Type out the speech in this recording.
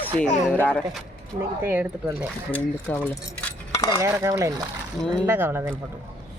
சரி, ஒரு அரை. இன்னைக்கு தான் எடுத்துகிட்டு வந்தேன். அப்புறம் இந்த கவலை. இல்லை, வேறு கவலை இல்லை, நல்ல கவலை தான் போட்டு.